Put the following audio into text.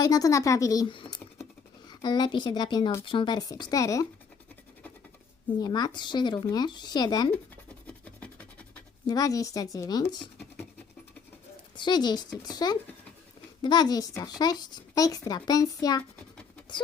No to naprawili. Lepiej się drapie nowszą wersję. 4. Nie ma. 3 również. 7. 29. 33. 26. Ekstra pensja.